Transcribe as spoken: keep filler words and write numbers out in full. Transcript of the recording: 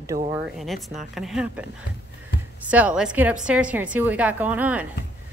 Door, and it's not gonna happen. So let's get upstairs here and see what we got going on.